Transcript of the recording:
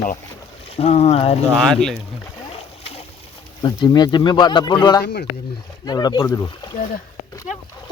ആ, ആരില്ലേ? ചെമ്മിയ ചെമ്മിയ ഡപ്പുണ്ട് വേടാ. ഡപ്പുറത്തിടുവോ?